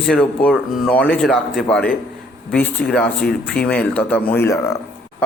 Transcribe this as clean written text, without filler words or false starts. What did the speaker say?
ওপর নলেজ রাখতে পারে বৃশ্চিক রাশির ফিমেল তথা মহিলারা।